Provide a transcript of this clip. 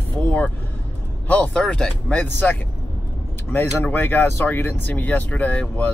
For Thursday, May the 2nd. May's underway, guys. Sorry you didn't see me yesterday.